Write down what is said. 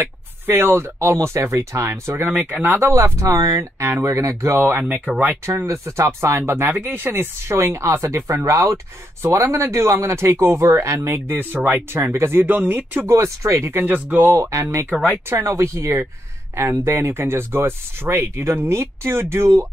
Failed almost every time. So we're gonna make another left turn and we're gonna go and make a right turn. This is the stop sign, but navigation is showing us a different route. So what I'm gonna do, I'm gonna take over and make this right turn because you don't need to go straight. You can just go and make a right turn over here and then you can just go straight. You don't need to do